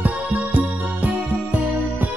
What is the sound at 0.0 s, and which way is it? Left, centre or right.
Music, right.